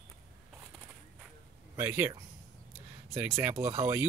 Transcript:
Right here. It's an example of how I